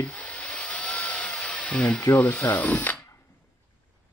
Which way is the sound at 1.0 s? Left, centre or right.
Left.